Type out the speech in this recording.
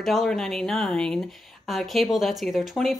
$1.99, cable that's either 24